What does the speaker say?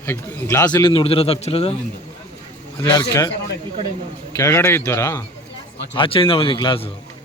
Glass ಎಲ್ಲಿಂದ ಹೊಡೆದಿರೋದು actually ಅದು? ಅದು ಯಾರು ಕೆಳಗಡೆ ಇದ್ದವರಾ? ಆಚೆಯಿಂದ ಬಂದಿದ್ದು ಗ್ಲಾಸು.